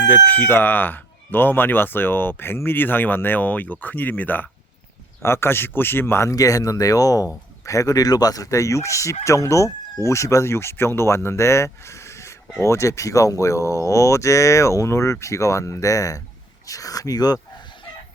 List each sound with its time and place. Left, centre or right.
0.1 s speech: left
5.2 s speech: left
6.3 s speech: left